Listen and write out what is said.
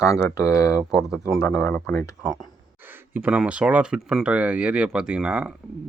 Concrete போடுறதுக்கு உண்டான வேலை பண்ணிகிட்ருக்கோம். இப்போ நம்ம சோலார் ஃபிட் பண்ணுற ஏரியா பார்த்திங்கன்னா.